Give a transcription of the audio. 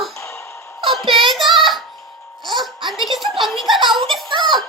아, 배가! 안 되겠어, 방귀가 나오겠어!